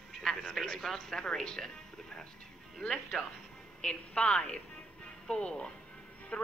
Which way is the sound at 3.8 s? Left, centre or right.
Left.